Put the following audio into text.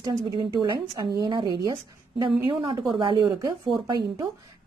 Distance between two lines and ஏனா radius. இந்த mu நாட்டுக்கு ஒரு வேல்யூ இருக்கு, 4 pi into.